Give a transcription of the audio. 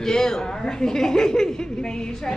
Do. All right. May you try.